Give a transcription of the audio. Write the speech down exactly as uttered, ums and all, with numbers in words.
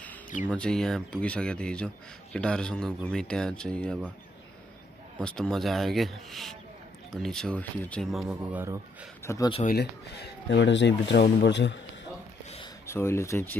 म चाहिँ यहाँ पुगिसकेको थिएँ हिजो, केटाहरूसँग घुमेँ। त्यहाँ चाहिँ अब मस्त मजा आयो कि। अनि सो यो चाहिँ मामाको घर हो, छतमा छु अहिले। यहाँबाट चाहिँ भित्र आउनुपर्छ। सो अहिले चाहिँ।